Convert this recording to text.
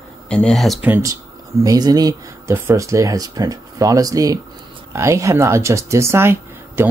And it has printed amazingly. The first layer has printed flawlessly. I have not adjusted this side. The